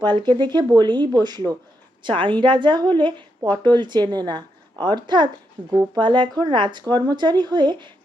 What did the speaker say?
গোপালকে দেখে বলেই বসলো, চাঁই রাজা হলে পটল চেনে না। অর্থাৎ গোপাল এখন রাজকর্মচারী হয়ে।